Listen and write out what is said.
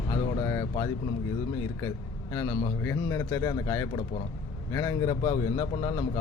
அதோட பாதிப்பு நமக்கு எதுவுமே இருக்காது. ஏன்னா நம்ம வேணும்னு நினச்சாலே அந்த காயப்பட போகிறோம். வேணாங்கிறப்ப அவங்க என்ன பண்ணாலும் நமக்கு.